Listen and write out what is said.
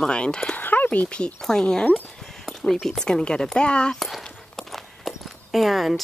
Mind. Hi, Repeat Plan. Repeat's gonna get a bath. And